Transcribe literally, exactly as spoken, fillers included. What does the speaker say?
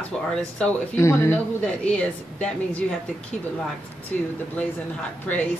Gospel artist. So if you mm-hmm. want to know who that is, that means you have to keep it locked to the Blazing Hot Praise.